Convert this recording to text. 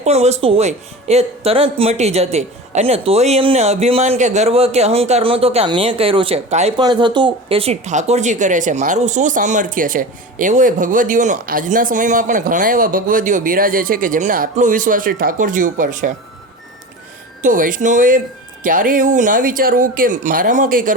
પણ વસ્તુ હોય એ તરત મટી જતી. અને તોય એમને અભિમાન કે ગર્વ કે અહંકાર નહોતો કે આ મેં કર્યું છે. કાંઈ પણ થતું એ શ્રી ઠાકોરજી કરે છે, મારું શું સામર્થ્ય છે. એવો એ ભગવદીઓનો આજના સમયમાં પણ ઘણા એવા ભગવદીઓ બિરાજે છે કે જેમને આટલો વિશ્વાસ શ્રી ઠાકોરજી ઉપર છે. તો વૈષ્ણવે ક્યારેય એવું ના વિચારવું કે મારામાં કંઈ.